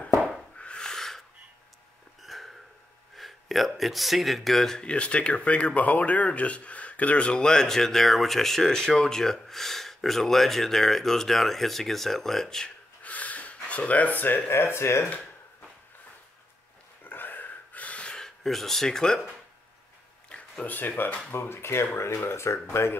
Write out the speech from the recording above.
Yep, it's seated good. You just stick your finger behind there, just because there's a ledge in there, which I should have showed you. There's a ledge in there. It goes down, it hits against that ledge. So that's it. That's in. Here's a C-clip. Let's see if I move the camera any when I start banging.